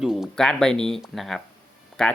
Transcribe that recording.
อยู่การ์ดใบนี้นะครับ